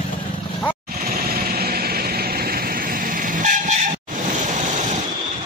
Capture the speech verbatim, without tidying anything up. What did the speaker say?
(no speech)